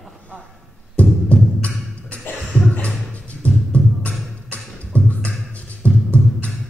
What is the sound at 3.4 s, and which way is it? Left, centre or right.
Music, left.